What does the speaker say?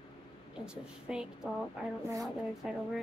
It's a fake dog. I don't know why they would fight over it.